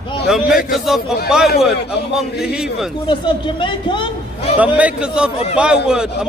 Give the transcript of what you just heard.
The makers of a byword among the heathens. Calling ourselves Jamaican. The makers of a byword.